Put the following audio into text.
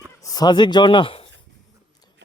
Sajek Jharna.